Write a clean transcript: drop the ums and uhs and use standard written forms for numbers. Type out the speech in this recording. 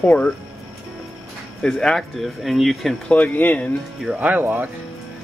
Port is active and you can plug in your iLok.